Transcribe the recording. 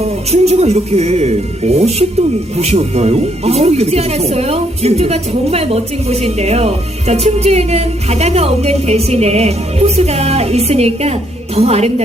충주가 이렇게 멋있던 곳이었나요? 새롭게 잊지 느껴져서. 않았어요? 충주가 정말 멋진 곳인데요. 자, 충주에는 바다가 없는 대신에 호수가 있으니까 더 아름답.